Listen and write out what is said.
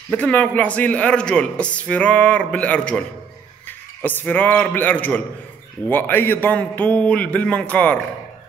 مثل ما ملاحظين الأرجل، اصفرار بالأرجل، اصفرار بالأرجل، وأيضا طول بالمنقار.